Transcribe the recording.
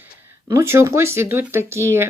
Ну, чогось ідуть такі.